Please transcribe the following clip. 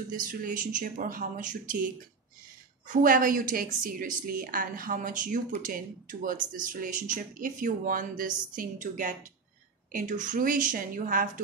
This relationship, or how much you take, whoever you take seriously, and how much you put in towards this relationship. If you want this thing to get into fruition, you have to.